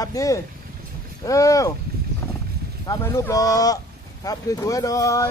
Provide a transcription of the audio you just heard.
บดิ เร็ว ทำให้รูปหล่อ ครับ สวยๆ หน่อย